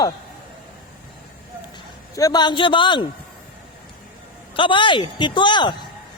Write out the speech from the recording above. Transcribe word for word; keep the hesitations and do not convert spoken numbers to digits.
ช่วยบังช่วยบัง เข้าไป ติดตัว